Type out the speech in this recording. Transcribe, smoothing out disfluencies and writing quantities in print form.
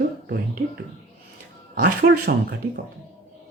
22। আসল সংখ্যাটি কত?